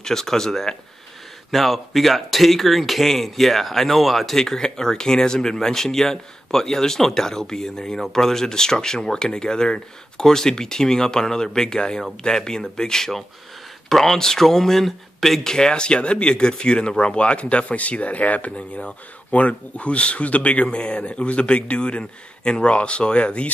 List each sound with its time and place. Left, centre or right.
0.0 s speech: centre
15.5 s speech: centre